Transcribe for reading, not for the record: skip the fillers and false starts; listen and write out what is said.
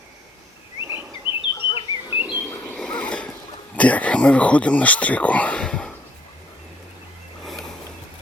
Так, ми виходимо на штрику.